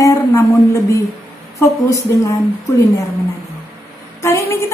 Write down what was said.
Namun lebih fokus dengan kuliner Manado. Kali ini kita